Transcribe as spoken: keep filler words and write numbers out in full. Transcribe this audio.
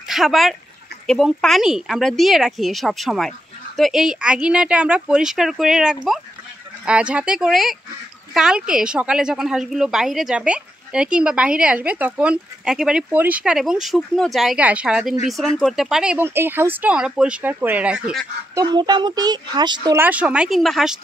খাবার এবং পানি আমরা দিয়ে রাখি সব সময়। তো এই আগিনাটা আমরা পরিষ্কার করে রাখবো, যাতে করে কালকে সকালে যখন হাঁসগুলো বাইরে যাবে কিংবা বাইরে আসবে তখন একেবারে পরিষ্কার এবং শুকনো জায়গায় সারাদিন বিচরণ করতে পারে এবং এই হাউসটাও আমরা পরিষ্কার করে রাখি। তো মোটামুটি হাঁস তোলার সময় কিংবা হাঁস